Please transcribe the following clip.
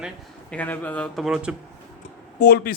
এখানে তারপর হচ্ছে পোল।